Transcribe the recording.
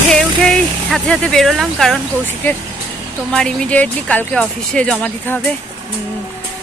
খেয়ে উঠেই সাথে সাথে বেরোলাম, কারণ কৌশিকের তোমার ইমিডিয়েটলি কালকে অফিসে জমা দিতে হবে।